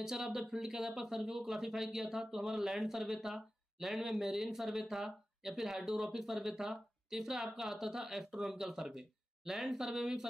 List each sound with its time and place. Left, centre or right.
0.0 s speech: centre